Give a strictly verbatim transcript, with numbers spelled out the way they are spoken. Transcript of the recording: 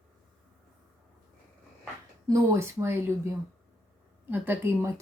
Ну ось, мої любі, отакий макіяж.